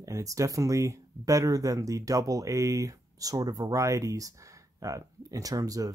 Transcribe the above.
And it's definitely better than the double A sort of varieties in terms of